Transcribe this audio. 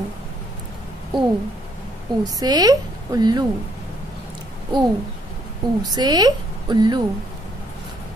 उ, उ से उल्लू। उ, उ से उल्लू।